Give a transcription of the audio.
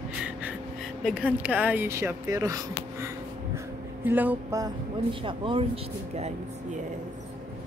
Daghan kaayo siya pero hilaw pa. Mo ni siya orange ni, guys. Yes.